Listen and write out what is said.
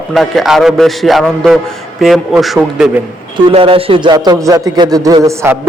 আপনাকে আরও বেশি আনন্দ, প্রেম ও সুখ দেবেন। তুলা রাশির জাতক জাতিকাদের 2026।